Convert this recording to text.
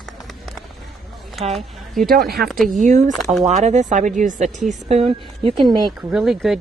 Okay, you don't have to use a lot of this. I would use a teaspoon. You can make really good